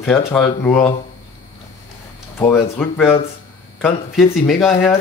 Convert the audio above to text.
Fährt halt nur vorwärts, rückwärts, kann 40 Megahertz.